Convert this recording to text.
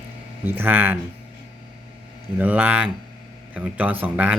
มีฐาน อยู่ด้านล่าง แผงวงจรสองด้าน